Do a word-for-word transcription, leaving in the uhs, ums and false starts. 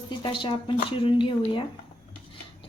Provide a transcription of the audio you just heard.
व्यवस्थित अशा आपण चिरून घेऊया.